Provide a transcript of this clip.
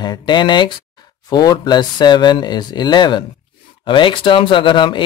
है 10x, 4 plus 7 is 11। अब x terms अगर हम